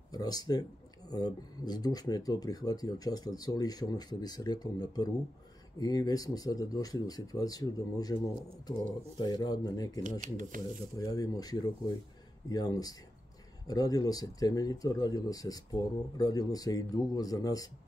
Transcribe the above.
Raste. Zdušno je to prihvatio Časlav Colić, ono što bi se reklo na prvu, i već smo sada došli u situaciju da možemo taj rad na neki način da pojavimo širokoj javnosti. Radilo se temeljito, radilo se sporo, radilo se i dugo za nas.